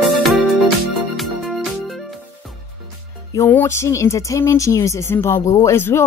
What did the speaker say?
You're watching Entertainment News Zimbabwe. As we